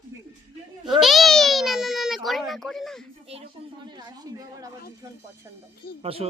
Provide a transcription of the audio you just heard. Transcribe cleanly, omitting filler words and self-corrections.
এই না না না না, করে না, করে না। এইরকম ধরনের আশির বাবার আবার ভীষণ পছন্দ। আসো।